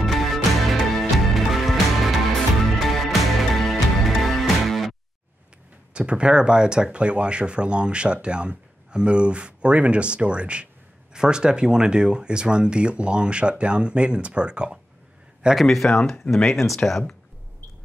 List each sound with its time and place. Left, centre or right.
0.0 s music: centre
5.9 s speech: right
15.6 s speech: centre